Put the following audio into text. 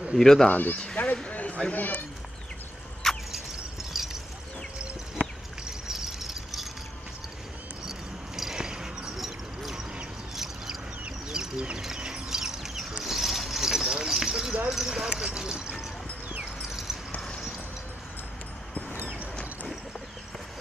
Hero दा आंदे।